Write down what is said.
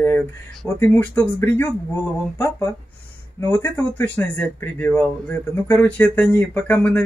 Вот ему что взбредет в голову, он папа. Но вот это вот точно зять прибивал. Это. Ну, короче, это не... Пока мы на